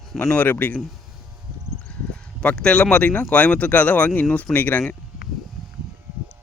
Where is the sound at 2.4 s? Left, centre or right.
Centre.